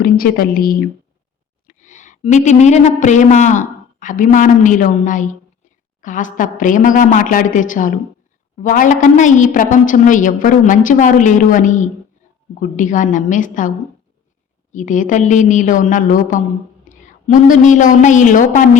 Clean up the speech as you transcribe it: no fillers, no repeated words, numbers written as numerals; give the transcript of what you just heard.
గురించే తల్లి. మితిమీరిన ప్రేమ, అభిమానం నీలో ఉన్నాయి. కాస్త ప్రేమగా మాట్లాడితే చాలు, వాళ్ళకన్నా ఈ ప్రపంచంలో ఎవ్వరూ మంచివారు లేరు అని గుడ్డిగా నమ్మేస్తావు. ఇదే తల్లి నీలో ఉన్న లోపం. ముందు నీలో ఉన్న ఈ లోపాన్ని.